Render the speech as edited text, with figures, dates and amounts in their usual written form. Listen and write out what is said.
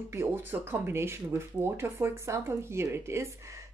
Be also a combination with water, for example. Here it is.